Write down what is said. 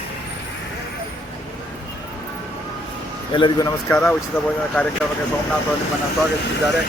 ಎಲ್ಲರಿಗೂ ನಮಸ್ಕಾರ. ಉಚಿತ ಭೋಜನ ಕಾರ್ಯಕ್ರಮಕ್ಕೆ ಸೋಮನಾಥ್ ಅವರು ನಿಮ್ಮನ್ನು ಸ್ವಾಗತಿಸಿದ್ದಾರೆ.